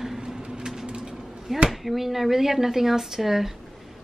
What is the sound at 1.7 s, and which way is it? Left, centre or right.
A woman's voice, centre.